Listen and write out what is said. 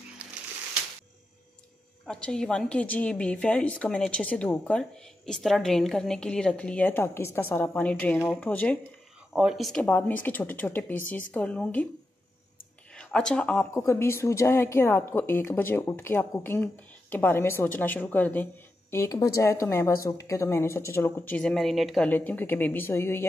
अच्छा, ये 1 kg beef है, इसको मैंने अच्छे से धोकर इस तरह ड्रेन करने के लिए रख लिया है ताकि इसका सारा पानी ड्रेन आउट हो जाए। और इसके बाद मैं इसके छोटे छोटे पीसीस कर लूँगी। अच्छा, आपको कभी सूझा है कि रात को 1 बजे उठ के आप कुकिंग के बारे में सोचना शुरू कर दें? 1 बजा है तो मैं बस उठ के तो मैंने सोचा चलो कुछ चीज़ें मैरिनेट कर लेती हूँ क्योंकि बेबी सोई हुई है।